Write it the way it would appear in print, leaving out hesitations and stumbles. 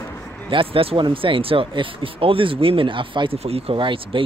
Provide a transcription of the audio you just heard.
That's what I'm saying. So if all these women are fighting for equal rights.